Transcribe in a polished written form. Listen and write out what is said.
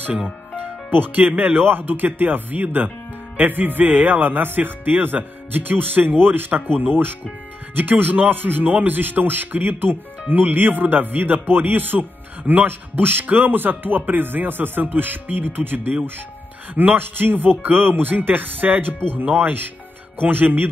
Senhor, porque melhor do que ter a vida é viver ela na certeza de que o Senhor está conosco, de que os nossos nomes estão escritos no livro da vida. Por isso, nós buscamos a Tua presença, Santo Espírito de Deus. Nós te invocamos, intercede por nós com gemido.